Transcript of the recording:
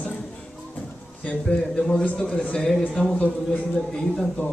Siempre te hemos visto crecer y estamos orgullosos de ti, tanto.